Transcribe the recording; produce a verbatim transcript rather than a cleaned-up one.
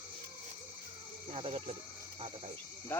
नाही, आता गटलं ते, आता काय विषय.